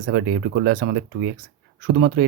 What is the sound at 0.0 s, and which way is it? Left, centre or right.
Speech, right.